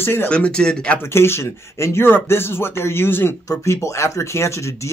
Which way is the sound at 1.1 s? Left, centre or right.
Left.